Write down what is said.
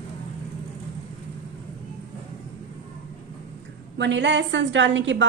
Vanilla essence डालने के बाद।